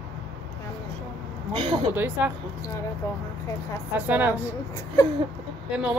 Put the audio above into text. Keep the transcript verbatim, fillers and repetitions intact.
مونیکا خدایی سخت بود. آره واقعا خیلی خسته خسته نباشی. به مامان.